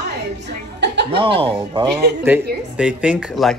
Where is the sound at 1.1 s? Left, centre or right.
Centre.